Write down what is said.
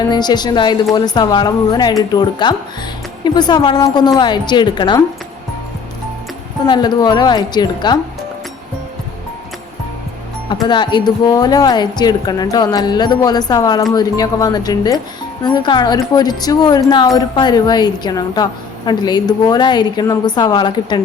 അതിന് ശേഷം ഇതാ ഇതുപോലെ സവാള മുഴുവനായിട്ട് ഇട്ട് കൊടുക്കാം. ഇപ്പോൾ സവാള നമുക്കൊന്ന് വഴറ്റിയെടുക്കണം. അപ്പോൾ നല്ലതുപോലെ വഴറ്റിയെടുക്കാം. അപ്പോൾ ഇതാ ഇതുപോലെ വഴറ്റിയെടുക്കണം കേട്ടോ. നല്ലതുപോലെ സവാള മുരിഞ്ഞൊക്കെ വന്നിട്ടുണ്ട്. നിങ്ങൾക്ക് കാണാം, ഒരു പൊരിച്ചു കോരുന്ന ആ ഒരു പരുവായിരിക്കണം കേട്ടോ. കണ്ടില്ലേ, ഇതുപോലെ ആയിരിക്കണം നമുക്ക് സവാള കിട്ടേണ്ടത്.